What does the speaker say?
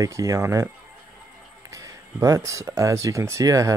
On it. But as you can see, I had